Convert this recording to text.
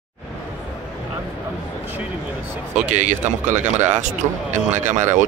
Ok, aquí estamos con la cámara Astro. Es una cámara.